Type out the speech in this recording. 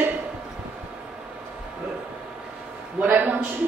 What I want you to